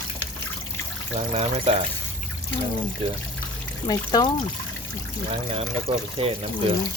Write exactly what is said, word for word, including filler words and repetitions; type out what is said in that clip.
ล้างน้ำไม่สะอาดล้างน้ำเกลือ ไม่ต้อง ล้างน้ำแล้วก็ไปแช่น้ำเกลือ